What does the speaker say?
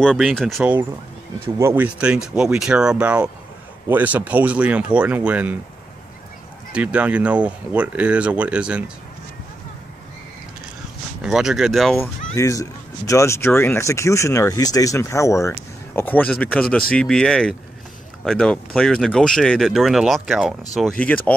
We're being controlled into what we think, what we care about, what is supposedly important when deep down you know what is or what isn't. And Roger Goodell, he's judge, jury, and executioner. He stays in power. Of course, it's because of the CBA. Like, the players negotiated during the lockout. So he gets all